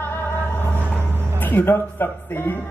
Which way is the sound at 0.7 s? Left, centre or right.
Left.